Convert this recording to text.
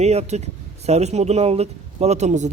Yaptık. Servis modunu aldık. Balatamızı